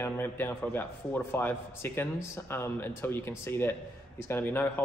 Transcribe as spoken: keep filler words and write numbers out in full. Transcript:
Ramp down for about four to five seconds um, until you can see that there's gonna be no